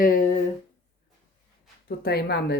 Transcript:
Tutaj mamy.